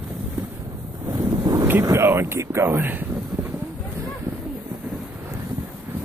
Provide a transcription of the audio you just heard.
Keep going, keep going.